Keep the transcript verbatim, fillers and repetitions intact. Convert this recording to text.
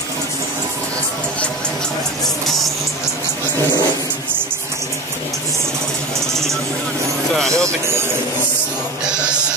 Sound healthy.